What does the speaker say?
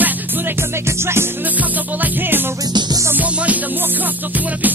rap so they can make a track and live comfortable like hammering. But the more money, the more comfortable. You wanna be.